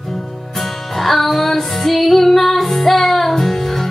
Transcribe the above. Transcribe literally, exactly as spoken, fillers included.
I wanna see myself.